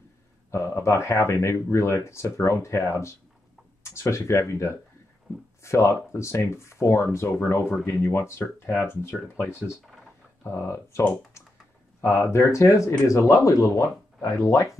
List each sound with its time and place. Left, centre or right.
0.5 s speech: left